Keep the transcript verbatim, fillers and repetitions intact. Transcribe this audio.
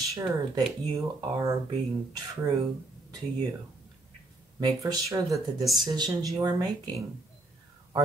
Sure that you are being true to you. Make for sure that the decisions you are making are